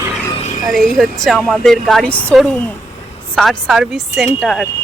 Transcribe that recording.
আর এই হচ্ছে আমাদের গাড়ির showroom, service centre.